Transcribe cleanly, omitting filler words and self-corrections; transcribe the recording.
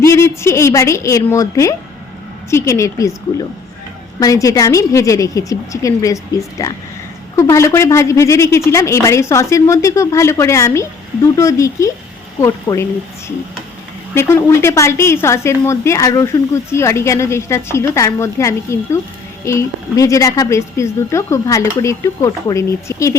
দিয়ে দিচ্ছি এইবারে এর মধ্যে চিকেনের পিসগুলো, মানে যেটা আমি ভেজে রেখেছি চিকেন ব্রেস্ট পিসটা খুব ভালো করে ভেজে রেখেছিলাম। এবারে সসের মধ্যে খুব ভালো করে আমি দুটো দিকই কোট করে নিচ্ছি। দেখুন উল্টে পাল্টে এই সসের মধ্যে আর রসুন কুচি, অরিগ্যানো যেটা ছিল তার মধ্যে আমি কিন্তু এই ভেজে রাখা ব্রেস্ট পিস দুটো খুব ভালো করে একটু কোট করে নিচ্ছি। এতে।